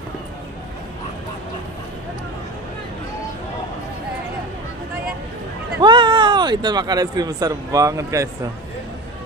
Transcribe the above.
Wow, itu makan es krim besar banget guys.